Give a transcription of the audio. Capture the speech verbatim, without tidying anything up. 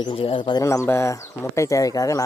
குஞ்சு அது பார்த்திங்கன்னா நம்ம முட்டை தேவைக்காக.